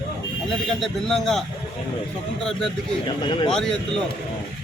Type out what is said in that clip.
అన్నిటికంటే భిన్నంగా స్వతంత్ర అభ్యర్థికి భారీ ఎత్తులో.